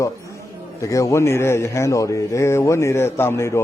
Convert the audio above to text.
တကယ်ဝတ်နေတဲ့ ရဟန်းတော်တွေ၊ တကယ်ဝတ်နေတဲ့ သာမဏေတော်